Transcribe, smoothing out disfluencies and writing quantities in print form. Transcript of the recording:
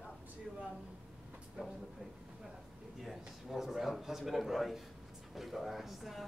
Up to Up to the peak. Went up to the peak. Yes. Walk around. Husband and wife. We got asked.